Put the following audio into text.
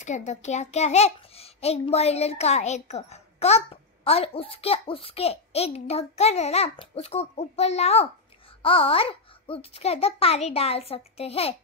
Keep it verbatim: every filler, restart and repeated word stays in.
इसके अंदर क्या क्या है? एक बॉयलर का एक कप और उसके उसके एक ढक्कन है ना, उसको ऊपर लाओ और उसके अंदर पानी डाल सकते हैं।